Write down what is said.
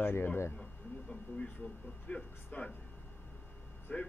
Де? Нахуй, Воно там повісило портрет. Кстати, цей.